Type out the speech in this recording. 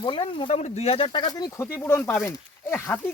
বললেন মোটামুটি 2000 টাকা তিনি ক্ষতিপূরণ পাবেন। এই হাতি।